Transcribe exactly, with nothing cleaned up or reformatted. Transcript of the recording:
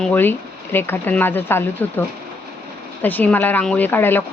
रांगोळी रेखाटन माझं चालूच होतं. तशी मला रांगोळी काढायला खूप.